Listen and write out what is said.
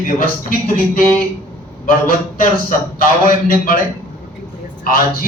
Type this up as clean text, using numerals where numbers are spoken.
વ્યવસ્થિત રીતે બળવત્તર સત્તાઓ એમને મળે. આજે.